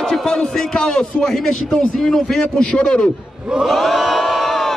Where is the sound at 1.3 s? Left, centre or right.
Centre.